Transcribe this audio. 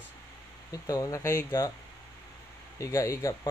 Ito, nakahiga. Higa-higa pa.